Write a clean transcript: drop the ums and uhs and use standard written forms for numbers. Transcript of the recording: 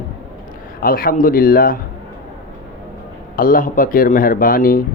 আলহামদুলিল্লাহ, আল্লাহ পাকের মেহরবানি।